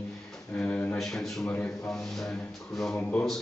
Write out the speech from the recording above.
Najświętszą Marię Pannę, Królową Polski.